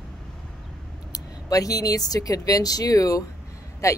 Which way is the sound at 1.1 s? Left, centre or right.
Left.